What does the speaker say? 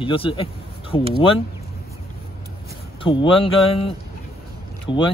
就是，吐温跟吐温。